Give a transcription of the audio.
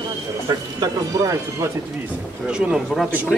Так розбираються 28. Що нам брати?